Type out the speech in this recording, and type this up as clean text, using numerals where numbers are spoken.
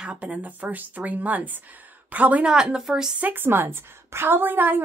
Happen in the first 3 months. Probably not in the first 6 months. Probably not even.